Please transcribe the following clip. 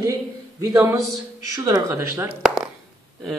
Vidamız şudur arkadaşlar.